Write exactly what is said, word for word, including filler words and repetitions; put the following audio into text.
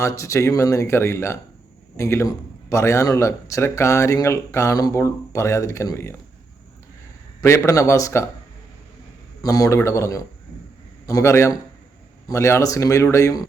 Watch ചെയ്യുമെന്ന് എനിക്കറിയില്ല. എങ്കിലും പറയാനുള്ള ചില കാര്യങ്ങൾ കാണുമ്പോൾ പറയാതിരിക്കാൻ വയ്യ. പ്രിയപ്പെട്ട നവാസ്ക നമ്മോട് വിട പറഞ്ഞു. നമുക്കറിയാം, മലയാള സിനിമയിലൂടെയും.